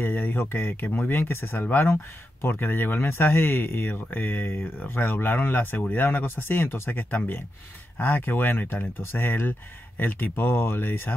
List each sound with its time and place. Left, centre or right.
0.0 s speech: left